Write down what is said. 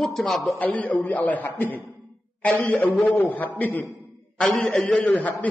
Timaado allihii awliye Allah ha dhihin, allihii awoowow ha dhihin, allihii ayeeyoy ha dhihin.